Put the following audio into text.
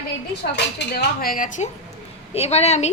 Ready, সব কিছু দেওয়া হয়ে গেছে। এবারে আমি